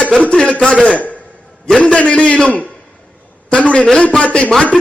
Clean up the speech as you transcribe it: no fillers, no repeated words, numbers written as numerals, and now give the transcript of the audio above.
கருத்துகளுக்காக எந்த நிலையிலும் தன்னுடைய நிலைப்பாட்டை மாற்றிக்.